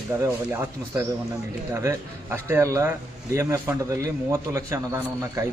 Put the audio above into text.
ಇದ್ದಾವೆ, ಅವರಲ್ಲಿ ಆತ್ಮಸ್ಥೈರ್ಯವನ್ನು ನೀಡಿದ್ದಾರೆ. ಅಷ್ಟೇ ಅಲ್ಲ, DMF ಫಂಡದಲ್ಲಿ 30 ಲಕ್ಷ ಅನುದಾನವನ್ನು.